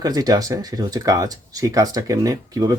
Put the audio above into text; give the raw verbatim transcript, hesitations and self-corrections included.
যেটা আসে সেটা হচ্ছে কাজ। সেই কাজটা কেমনে কীভাবে।